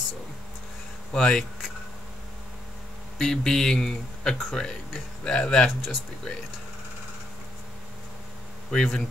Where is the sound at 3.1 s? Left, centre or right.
Centre.